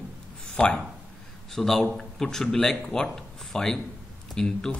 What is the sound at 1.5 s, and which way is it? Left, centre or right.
A man's voice, centre.